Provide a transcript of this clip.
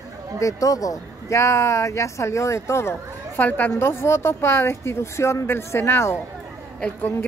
De todo, ya salió de todo. Faltan 2 votos para destitución del Senado. El Congreso.